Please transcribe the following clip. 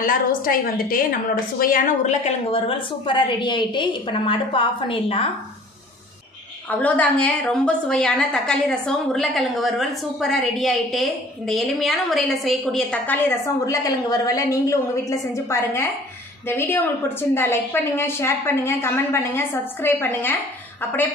நல்லா ரோஸ்ட் ஆகி வந்துட்டு நம்மளோட சுவையான உருளைக்கிழங்கு வறுவல் சூப்பராக ரெடி ஆகிட்டு இப்போ நம்ம அடுப்பை ஆஃப் பண்ணிடலாம். அவ்வளோதாங்க, ரொம்ப சுவையான தக்காளி ரசம் உருளைக்கிழங்கு வறுவல் சூப்பராக ரெடி ஆகிட்டு. இந்த எளிமையான முறையில் செய்யக்கூடிய தக்காளி ரசம் உருளைக்கிழங்கு வறுவலை நீங்களும் உங்கள் வீட்டில் செஞ்சு பாருங்கள். இந்த வீடியோ உங்களுக்கு பிடிச்சிருந்தா லைக் பண்ணுங்கள், ஷேர் பண்ணுங்கள், கமெண்ட் பண்ணுங்கள், சப்ஸ்கிரைப் பண்ணுங்கள். அப்படியே.